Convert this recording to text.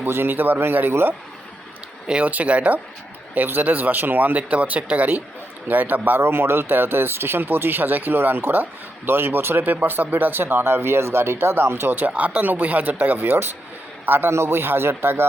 বুঝে নিতে পারবেন গাড়িগুলো। এই হচ্ছে গাড়িটা, FZS version 1 দেখতে পাচ্ছে একটা গাড়ি। গাড়িটা 12 model, 13-তে registration, 25,000 kilo run করা, 10 বছরের পেপার আপডেট আছে, নন ABS গাড়িটা। দাম হচ্ছে 98,000 টাকা ভিউয়ার্স, 98,000 টাকা।